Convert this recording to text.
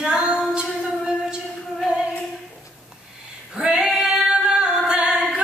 Down to the river to pray, pray about that.